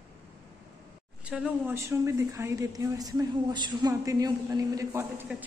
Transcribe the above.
चलो वॉशरूम भी दिखाई देती हूँ। वैसे मैं वॉशरूम आती नहीं हूँ, पता नहीं मुझे कॉलेज का।